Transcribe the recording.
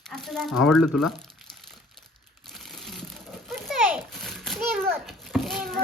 असं दाखव. आवडलं तुला? कुठे? रिमोट.